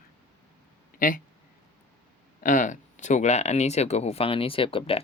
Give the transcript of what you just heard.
เอ๊ะ เออ ถูกแล้ว อันนี้เสียบกับหูฟัง อันนี้เสียบกับ DAC.